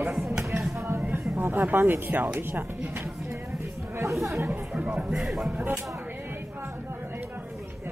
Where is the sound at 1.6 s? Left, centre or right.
Right.